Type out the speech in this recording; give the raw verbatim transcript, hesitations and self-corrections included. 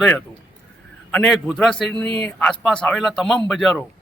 હતું અને ગોધરા શહેરની આસપાસ આવેલા તમામ બજારો.